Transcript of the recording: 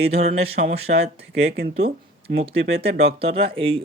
এই ধরনের সমস্যা থেকে কিন্তু মুক্তি পেতে ডক্টররা এই